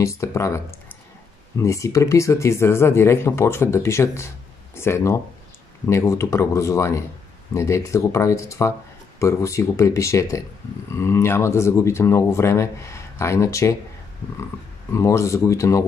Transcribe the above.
Учениците правят? Не си преписват израза, директно почват да пишат все едно неговото преобразование. Не дейте да го правите това, първо си го препишете. Няма да загубите много време, а иначе може да загубите много.